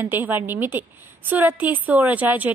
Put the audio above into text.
તહેવાર નિમિત્તે સુરતથી 16,000.